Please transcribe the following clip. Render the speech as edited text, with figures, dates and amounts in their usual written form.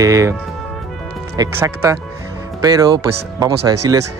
exacta, pero pues vamos a decirles.